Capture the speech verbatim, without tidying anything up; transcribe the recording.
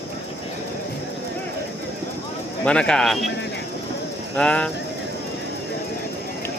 మనకా? ఆ.